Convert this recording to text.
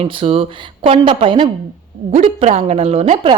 కొండపైన గుడి ప్రాంగణంలోనే.